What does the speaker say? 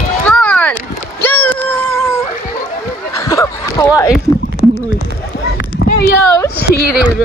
Run! Go! Hawaii. Yo, cheating.